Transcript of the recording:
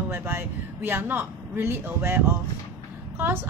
Whereby we are not really aware of. Cause.